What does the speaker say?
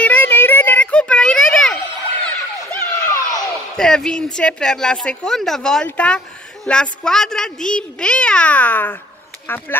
Irene, Irene, recupera, Irene! Vince per la seconda volta la squadra di Bea.